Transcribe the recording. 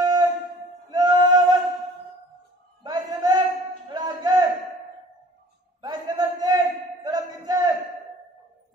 22 number 1 थोड़ा आगे, 22 number 3 थोड़ा पीछे।